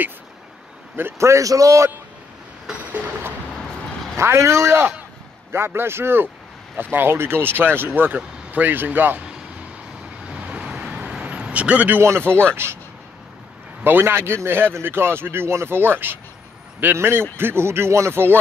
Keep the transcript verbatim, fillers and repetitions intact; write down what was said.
Praise the Lord. Hallelujah. God bless you. That's my Holy Ghost transit worker praising God. It's good to do wonderful works, but we're not getting to heaven because we do wonderful works. There are many people who do wonderful works.